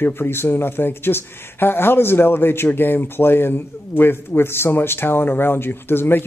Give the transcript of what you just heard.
Here pretty soon, I think. Just how does it elevate your game playing with so much talent around you? Does it make